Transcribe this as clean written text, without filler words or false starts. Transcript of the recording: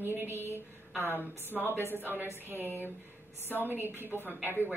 Community, small business owners came, so many people from everywhere.